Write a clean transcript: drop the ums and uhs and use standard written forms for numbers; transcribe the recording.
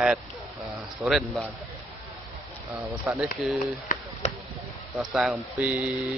ត្តសុរិន្ទបាទ។ ប្រាសាទនេះគឺកសាងអំពី